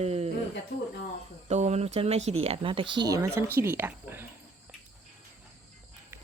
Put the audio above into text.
เออกระทูดออก โตมันฉันไม่ขี้เดียดนะ แต่ขี้มันฉันขี้เดียด